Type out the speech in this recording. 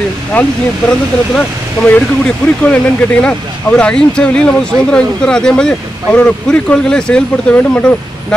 காந்திஜியின் பிறந்த தினத்தில் நம்ம எடுக்கக்கூடிய குறிக்கோள் என்னன்னு கேட்டிங்கன்னா, அவர் அகிம்சை வழியில் நமக்கு சுதந்திரம் வாங்கி கொடுத்தாரு. அதே மாதிரி அவரோட குறிக்கோள்களை செயல்படுத்த வேண்டும் மற்றும்.